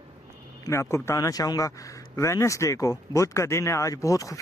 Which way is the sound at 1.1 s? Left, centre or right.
Left.